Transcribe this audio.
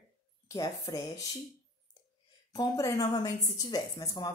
que é a Fresh. Comprei novamente se tivesse, mas como a